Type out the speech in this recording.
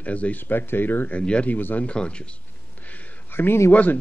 as a spectator, and yet he was unconscious. I mean, he wasn't